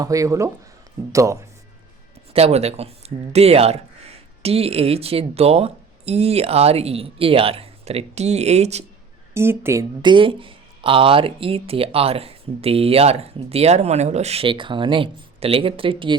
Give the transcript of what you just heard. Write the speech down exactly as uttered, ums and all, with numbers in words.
হয়ে হলো দ। তারপরে দেখো দেয়ার, T H A the E R E A R, তাহলে টি এইচ ইতে দে, আর ইতে আর, দেয়ার। দেয়ার মানে হলো সেখানে। তাহলে এক্ষেত্রে টি।